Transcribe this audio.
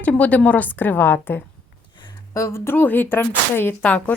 Потім будемо розкривати. В другій траншеї також.